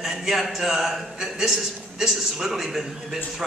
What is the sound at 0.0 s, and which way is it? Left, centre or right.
A man's voice, centre.